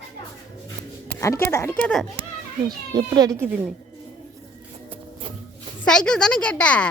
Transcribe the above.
அடிக்காத அடிக்காத, எப்படி அடிக்குதுன்னு. சைக்கிள் தானே கேட்ட?